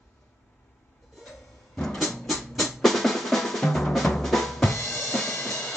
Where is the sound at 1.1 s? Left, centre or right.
Centre.